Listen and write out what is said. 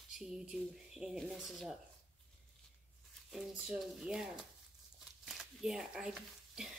To YouTube and it messes up. And so yeah.